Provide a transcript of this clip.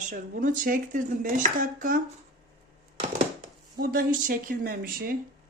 Bunu çektirdim 5 dakika. Bu da hiç çekilmemişi.